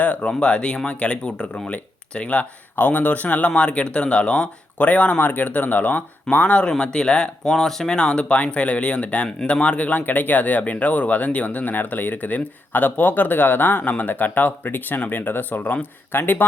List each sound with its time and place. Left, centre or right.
0.0 s speech: left